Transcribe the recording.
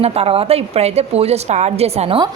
తర్వాత ఇప్పుడైతే పూజ స్టార్ట్ చేశాను.